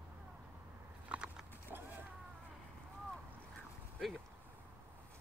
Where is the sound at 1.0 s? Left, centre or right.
Centre.